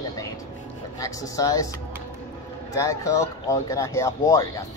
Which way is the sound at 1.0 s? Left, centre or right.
Centre.